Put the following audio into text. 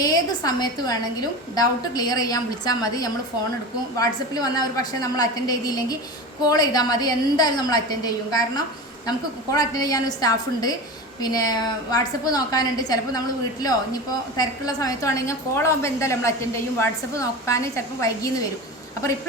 ഏത് സമയത്ത് വേണമെങ്കിലും ഡൗട്ട് ക്ലിയർ ചെയ്യാൻ വിളിച്ചാൽ മതി, നമ്മൾ ഫോൺ എടുക്കും. വാട്സപ്പിൽ വന്നാൽ ഒരു പക്ഷേ നമ്മൾ അറ്റൻഡ് ചെയ്തില്ലെങ്കിൽ കോൾ ചെയ്താൽ മതി, എന്തായാലും നമ്മൾ അറ്റൻഡ് ചെയ്യും. കാരണം നമുക്ക് കോൾ അറ്റൻഡ് ചെയ്യാനൊരു സ്റ്റാഫുണ്ട്, പിന്നെ വാട്സപ്പ് നോക്കാനുണ്ട്. ചിലപ്പോൾ നമ്മൾ വീട്ടിലോ ഇനിയിപ്പോൾ തിരക്കുള്ള സമയത്താണെങ്കിൽ കോളാകുമ്പോൾ എന്തായാലും നമ്മൾ അറ്റൻഡ് ചെയ്യും. വാട്സപ്പ് നോക്കാൻ ചിലപ്പോൾ വൈകിയെന്ന് വരും. അപ്പോൾ റിപ്ലൈ.